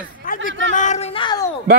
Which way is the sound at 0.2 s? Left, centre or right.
Left.